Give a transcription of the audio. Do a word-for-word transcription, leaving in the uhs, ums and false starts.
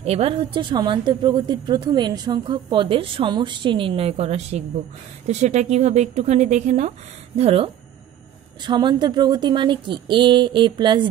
এবার হচ্ছে সমান্তর প্রগতির প্রথম এন সংখ্যক পদের সমষ্টি নির্ণয় করা শিখব। তো সেটা কিভাবে একটুখানি দেখে নাও। ধরো সমান্তর প্রগতি মানে কি? এ, এ প্লাস।